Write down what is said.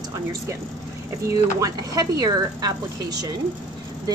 On your skin. If you want a heavier application,